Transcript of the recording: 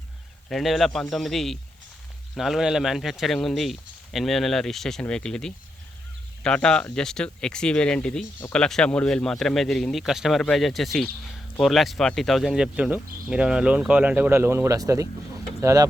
2019 4వ నెల మ్యానుఫ్యాక్చరింగ్ ఉంది, 8వ నెల రిజిస్ట్రేషన్ వెహికల్ ఇది. టాటా జెస్ట్ ఎక్సీ వేరియంట్ ఇది. 1,03,000 మాత్రమే తిరిగింది. కస్టమర్ ప్రైస్ వచ్చేసి 4,40,000 చెప్తుండు. మీరు ఏమైనా లోన్ కావాలంటే కూడా లోన్ కూడా వస్తుంది. దాదాపు.